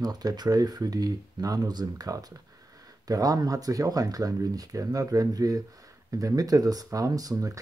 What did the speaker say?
Noch der Tray für die Nano-SIM-Karte. Der Rahmen hat sich auch ein klein wenig geändert. Wenn wir in der Mitte des Rahmens so eine